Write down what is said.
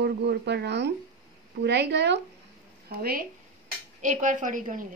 ગોળ ગોળ પર રંગ પૂરાઈ ગયો. હવે એકવાર ફરી ગણી.